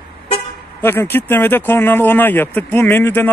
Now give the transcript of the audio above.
Bakın kitlemede kornalı onay yaptık. Bu menüden.